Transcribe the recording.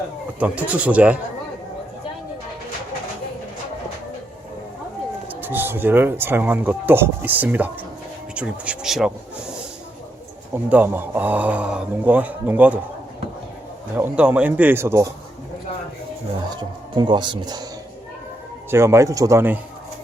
어떤 특수 소재를 사용한 것도 있습니다. 위쪽이 푹신푹신하고 언더아머, 아, 농구화도 네, 언더아머 NBA에서도 네, 좀 본 것 같습니다. 제가 마이클 조단의